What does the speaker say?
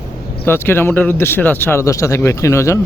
তো আজকে রামুডার উদ্দেশ্যে রাত 10:30 থাকবে একটি নৌযান।